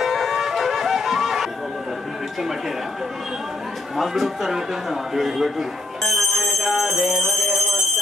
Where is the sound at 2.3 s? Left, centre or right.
Centre.